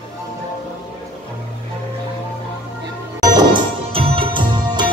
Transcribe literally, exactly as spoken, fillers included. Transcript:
(no speech)